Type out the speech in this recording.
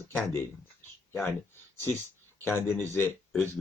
Kendi elinizdedir. Yani siz kendinizi özgür